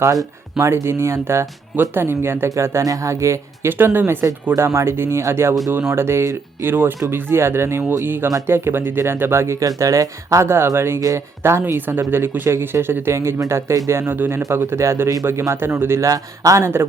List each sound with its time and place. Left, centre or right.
0.6 s speech: right
2.8 s speech: right
3.7 s speech: right
4.5 s speech: right
14.1 s speech: right
16.0 s speech: right